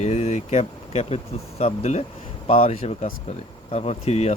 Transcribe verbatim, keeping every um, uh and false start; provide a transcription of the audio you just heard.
এই ক্যাপ ক্যাপে চাপ দিলে পাওয়ার হিসেবে কাজ করে। তারপর থ্রি।